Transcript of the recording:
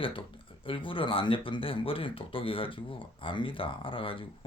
얼굴은 안 예쁜데 머리는 똑똑해가지고 압니다. 알아가지고.